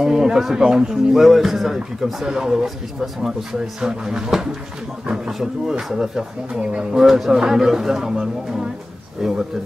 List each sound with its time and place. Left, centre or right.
0.0 s speech: centre
7.0 s speech: centre